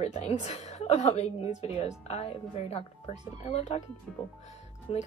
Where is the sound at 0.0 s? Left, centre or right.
Left.